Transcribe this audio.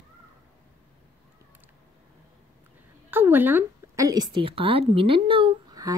أولا الاستيقاظ من النوم.